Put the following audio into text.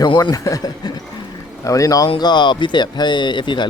ยงวัน วันนี้น้องก็พิเศษให้ FC ถ่าย